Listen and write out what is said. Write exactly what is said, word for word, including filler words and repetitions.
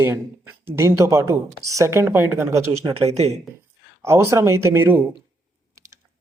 చేయండి. దీంతోపాటు second point కనుక చూసినట్లయితే, అవసరమైతే మీరు.